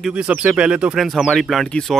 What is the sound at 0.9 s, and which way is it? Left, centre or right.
Speech, centre.